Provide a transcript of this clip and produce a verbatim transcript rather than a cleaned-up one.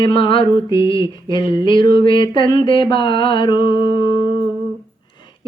ಮಾರುತಿ, ಎಲ್ಲಿರುವೆ ತಂದೆ ಬಾರೋ.